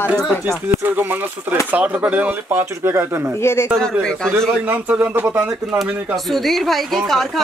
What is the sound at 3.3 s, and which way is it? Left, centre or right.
Speech, left.